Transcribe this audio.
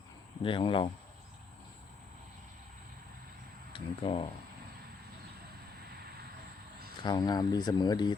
ไม่ใช่ของเรา นี่ก็ ข้าวงามดีเสมอดี